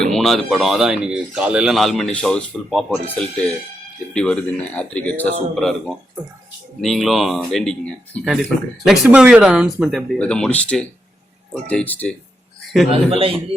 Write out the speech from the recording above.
மூணாவது படம். அதான் இன்னைக்கு காலையில் 4 மணி ஷோ ஹவுஸ்ஃபுல். பார்ப்போம் ரிசல்ட்டு எப்படி வருதுன்னு. ஹேட்ரிக் அடிச்சா சூப்பராக இருக்கும். நீங்களும் வேண்டிக்குங்க. கண்டிப்பா. நெக்ஸ்ட் மூவியோட அனௌன்ஸ்மெண்ட் எப்படி? இதை முடிச்சுட்டு ஜெயிச்சுட்டு.